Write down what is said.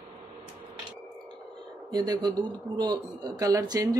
ये देखो दूध पूरो कलर चेंज।